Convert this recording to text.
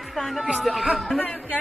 İşte.